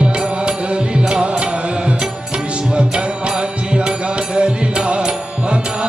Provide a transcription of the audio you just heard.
अगाध लीला, विश्वकर्माची अगाध लीला.